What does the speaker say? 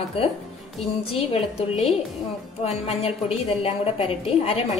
നമുക്ക് ഇഞ്ചി, വെളുത്തുള്ളി, മഞ്ഞൾപ്പൊടി ഇതെല്ലാം കൂടെ പുരട്ടി അരമണി.